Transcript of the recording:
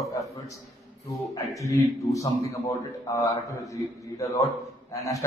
Efforts to actually do something about it. I had to read a lot, and I